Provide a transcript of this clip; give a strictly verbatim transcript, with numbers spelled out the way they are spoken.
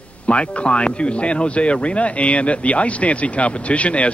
Mike Klein. To San Jose Arena and the ice dancing competition as.